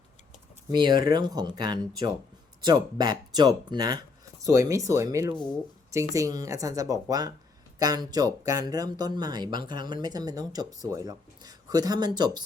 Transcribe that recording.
มีเรื่องของการจบ จบแบบจบนะ สวยไม่สวยไม่รู้ จริง ๆ อาจารย์จะบอกว่า การจบการเริ่มต้นใหม่ บางครั้งมันไม่จำเป็นต้องจบสวยหรอก คือถ้ามันจบ